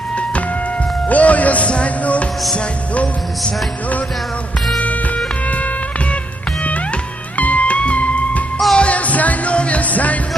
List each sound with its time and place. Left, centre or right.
1.0 s music: left
7.3 s music: left